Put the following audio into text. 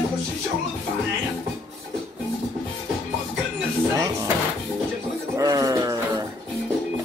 She sure look fine. For goodness sakes, just look at